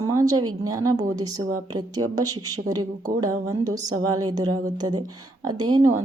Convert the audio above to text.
ಸಮಾಜ ವಿಜ್ಞಾನ ಬೋಧಿಸುವ ಪ್ರತಿಯೊಬ್ಬ ಶಿಕ್ಷಕರಿಗೂ ಕೂಡ ಒಂದು ಸವಾಲು ಎದುರಾಗುತ್ತದೆ. ಅದೇನು?